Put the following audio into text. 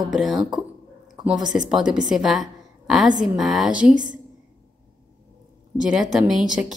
Branco, como vocês podem observar as imagens diretamente aqui.